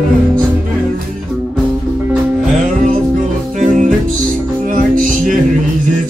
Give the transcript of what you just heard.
Mary, hair of gold and lips like cherries.